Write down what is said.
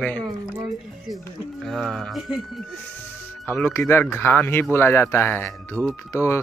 में। हाँ, हम लोग किधर घाम ही बोला जाता है, धूप तो।